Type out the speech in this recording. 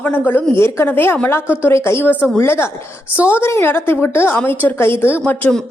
ஆவணங்களும் ஏற்கனவே அமலாக்கத்துறை கைவசம் உள்ளதால் சோதனை நடத்திவிட்டு அமைச்சர் கைது மற்றும்